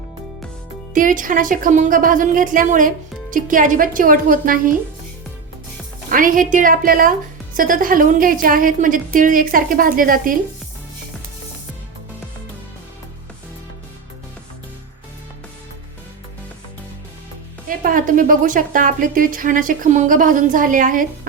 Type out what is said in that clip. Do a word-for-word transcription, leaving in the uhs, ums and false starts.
तीळ छान असे खमंग भाजून घेतल्यामुळे चिक्की अजिबात चिवट होत नाही. आणि हे तीळ आपल्याला सतत हलवून घ्यायचे आहेत, म्हणजे तीळ एकसारखे भाजले जातील. हे पहा, तुम्ही बघू शकता आपले तीळ छान असे खमंग भाजून झाले आहेत.